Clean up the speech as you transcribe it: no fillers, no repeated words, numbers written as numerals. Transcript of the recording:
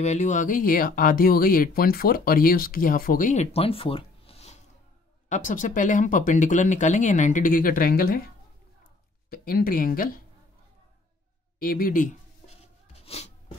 Value आ गई, ये आधी हो गई 8.4 और ये उसकी हाफ हो गई 8.4। अब सबसे पहले हम परपेंडिकुलर निकालेंगे, ये 90 डिग्री का ट्रायंगल है, तो in triangle ABD।